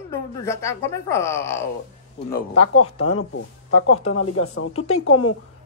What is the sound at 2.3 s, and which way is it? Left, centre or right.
Speech, left.